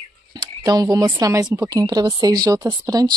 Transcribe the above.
Então, vou mostrar mais um pouquinho para vocês de outras plantinhas.